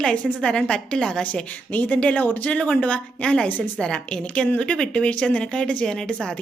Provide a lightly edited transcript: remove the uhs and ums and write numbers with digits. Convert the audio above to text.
Licence തരാൻ പറ്റില്ല ആകാശേ. നീ ഇതിന്റെ എല്ലാം ഒറിജിനൽ കൊണ്ടുവാ, ഞാൻ ലൈസൻസ് തരാം. എനിക്കൊരു വിട്ടുവീഴ്ച നിനക്കായിട്ട് ചെയ്യാനായിട്ട് സാധിക്കും.